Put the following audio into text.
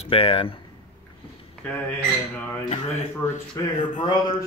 Bad. Okay, and are you ready for its bigger brother?